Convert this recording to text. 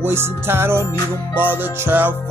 Wasting time, don't even bother try.